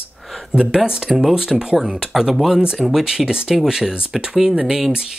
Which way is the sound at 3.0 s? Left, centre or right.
Right.